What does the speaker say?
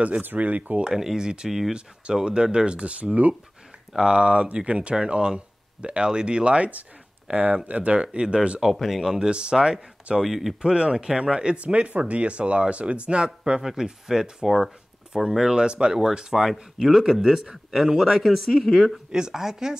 It's really cool and easy to use. So there's this loop. You can turn on the LED lights. There's opening on this side. So you put it on a camera. It's made for DSLR, so it's not perfectly fit for mirrorless, but it works fine. You look at this, and what I can see here is I can